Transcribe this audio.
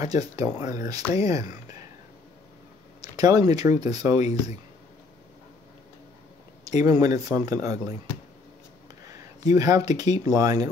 I just don't understand. Telling the truth is so easy, even when it's something ugly. You have to keep lying in